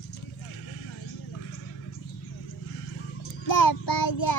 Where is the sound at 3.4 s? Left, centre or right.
Left.